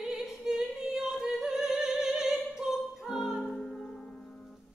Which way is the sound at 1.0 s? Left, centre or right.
Centre.